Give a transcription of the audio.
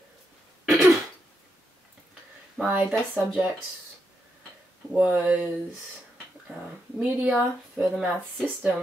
My best subject was media, further math, system.